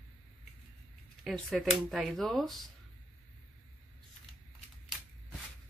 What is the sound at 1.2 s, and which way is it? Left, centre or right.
Speech, centre.